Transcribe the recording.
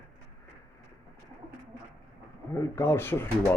Qarışıq yuvadır.